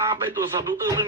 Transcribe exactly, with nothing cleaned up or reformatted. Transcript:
ามไปตรวจสอบดูเออมัน